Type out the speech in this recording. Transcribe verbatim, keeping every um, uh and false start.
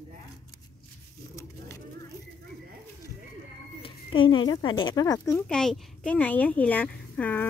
Cây này rất là đẹp, rất là cứng cây. Cái này thì là à,